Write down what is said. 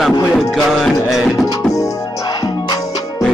I pull your gun, ayy.